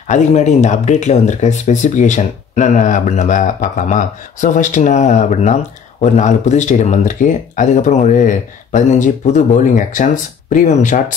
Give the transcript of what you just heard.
அதுக்கு முன்னாடி இந்த அப்டேட்டில் வந்திருக்க ஸ்பெசிஃபிகேஷன் என்னென்ன அப்படின்னு நம்ம பார்க்கலாமா? ஸோ ஃபஸ்ட் என்ன அப்படின்னா ஒரு 4 புது ஸ்டேடியம் வந்திருக்கு. அதுக்கப்புறம் ஒரு 15 புது bowling actions, premium shots.